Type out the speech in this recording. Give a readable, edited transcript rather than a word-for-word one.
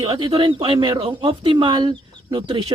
At ito rin po ay merong optimal nutrition.